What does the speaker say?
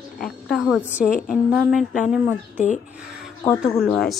একটা হচ্ছে এন্ডাওমেন্ট প্ল্যানের মধ্যে কতগুলো আছে।